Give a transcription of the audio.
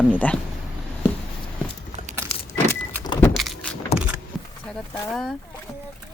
합니다. 잘 갔다 와.